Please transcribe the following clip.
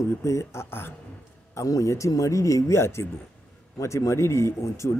Wípé àà, àwọn èèyàn ti mọ rírì ewé àtegbò, wọ́n ti mọ rírì ohun tí.